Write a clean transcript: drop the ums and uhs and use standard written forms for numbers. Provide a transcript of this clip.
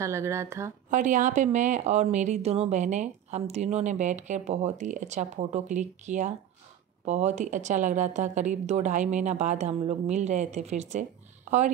लग रहा था। और यहाँ पे मैं और मेरी दोनों बहनें, हम तीनों ने बैठकर बहुत ही अच्छा फ़ोटो क्लिक किया। बहुत ही अच्छा लग रहा था। करीब 2-2.5 महीना बाद हम लोग मिल रहे थे फिर से। और।